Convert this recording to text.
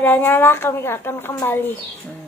Padanya lah kami akan kembali.